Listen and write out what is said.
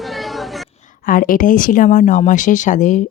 আর এটাই ছিল আমার 9 মাসের স্বাদের।